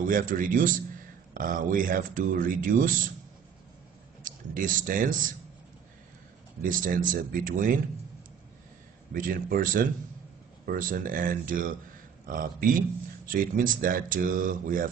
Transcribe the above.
We have to reduce distance between person and P. So it means that we have